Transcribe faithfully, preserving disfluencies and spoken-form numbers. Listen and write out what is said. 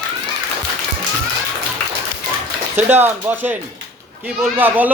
Sit down, বসেন। কি বলবা বলো।